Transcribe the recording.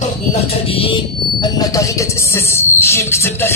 النقابيين انك غير كتاسس شي مكتب.